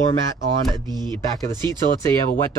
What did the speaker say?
Floor mat on the back of the seat. So let's say you have a wet